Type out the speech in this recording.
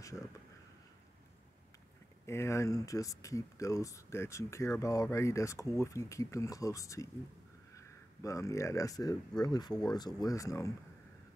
And just keep those that you care about already. That's cool if you keep them close to you. But yeah, that's it really for words of wisdom.